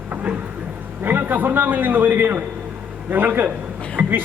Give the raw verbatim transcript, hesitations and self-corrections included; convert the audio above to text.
ഞങ്ങൾ കഫർനാമിൽ നിന്ന് വരികയാണ്. ഞങ്ങൾക്ക്.